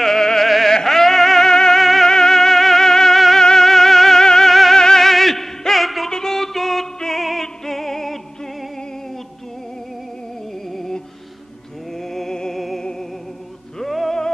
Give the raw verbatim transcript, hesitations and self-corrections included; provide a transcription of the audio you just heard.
Hey, do do do do do do do do do.